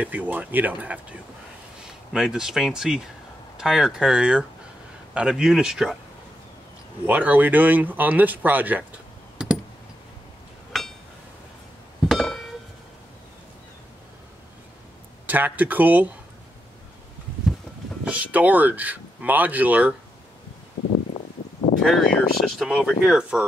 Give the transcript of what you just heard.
If you want, you don't have to. Made this fancy tire carrier out of Unistrut. What are we doing on this project? Tactical storage modular carrier system over here for